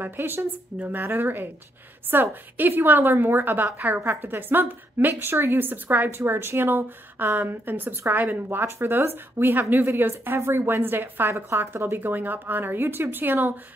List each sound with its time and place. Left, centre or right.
0.0 s a woman's voice: right